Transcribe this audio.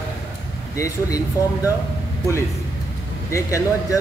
They should inform the police. They cannot just.